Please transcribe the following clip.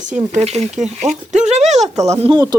Всім питоньки. О, ти вже вилатала? Ну, то.